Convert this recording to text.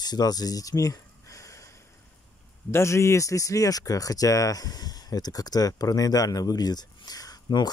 Ситуация с детьми. Даже если слежка, хотя это как-то параноидально выглядит, ну,